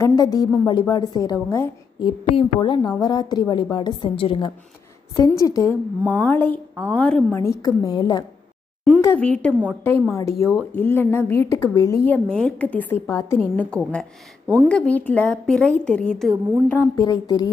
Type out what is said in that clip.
அகண்ட தீபம் வழிபாடு செய்கிறவங்க எப்பயும் போல் நவராத்திரி வழிபாடு செஞ்சுருங்க. செஞ்சுட்டு மாலை 6 மணிக்கு மேலே உங்கள் வீட்டு மொட்டை மாடியோ இல்லைன்னா வீட்டுக்கு வெளியே மேற்கு திசை பார்த்து நின்றுக்கோங்க. உங்கள் வீட்டில் பிறை தெரியுது, மூன்றாம் பிறை தெரியுது.